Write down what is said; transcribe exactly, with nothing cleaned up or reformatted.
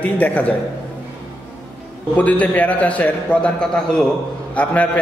দেখা যায়। পদ্ধতিতে পেয়ারা চাষের প্রধান কথা হলো আপনার।